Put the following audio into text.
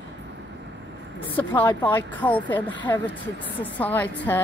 Supplied by Coalville Heritage Society.